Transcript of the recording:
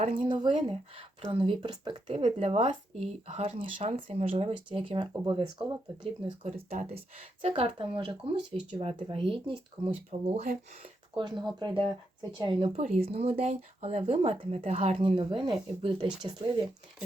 Гарні новини про нові перспективи для вас і гарні шанси і можливості, якими обов'язково потрібно скористатись. Ця карта може комусь віщувати вагітність, комусь пологи. В кожного пройде, звичайно, по-різному день, але ви матимете гарні новини і будете щасливі.